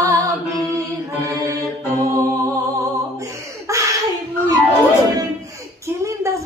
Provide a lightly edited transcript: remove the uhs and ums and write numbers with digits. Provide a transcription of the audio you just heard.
Mi, re, do. Ay, muy bien. Qué lindas.